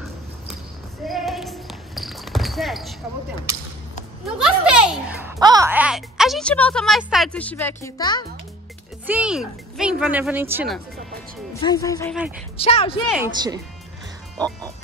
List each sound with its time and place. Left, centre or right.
1.0 s basketball bounce: centre
4.4 s a child's voice: centre
9.0 s speech: centre
11.6 s speech: centre
13.1 s speech: centre